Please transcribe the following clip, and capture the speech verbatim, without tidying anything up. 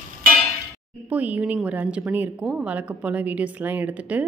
இப்போது ஈவினிங் ஒரு அஞ்சு மணி இருக்கும். வழக்கம் போல் வீடியோஸ்லாம் எடுத்துகிட்டு.